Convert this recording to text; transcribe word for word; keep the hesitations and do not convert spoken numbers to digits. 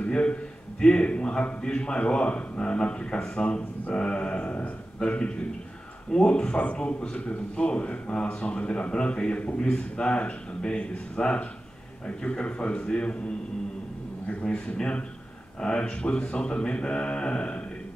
Brasileiro dê uma rapidez maior na, na aplicação da, das medidas. Um outro fator que você perguntou, né, com relação à bandeira branca e a publicidade também desses atos, aqui eu quero fazer um, um reconhecimento à disposição também da